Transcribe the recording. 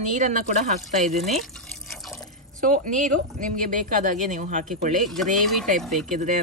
ನೀರನ್ನು ಕೂಡ ಹಾಕ್ತಾ ಇದ್ದೀನಿ. ಸೊ ನೀರು ನಿಮಗೆ ಬೇಕಾದಾಗೆ ನೀವು ಹಾಕಿಕೊಳ್ಳಿ. ಗ್ರೇವಿ ಟೈಪ್ ಬೇಕಿದ್ರೆ.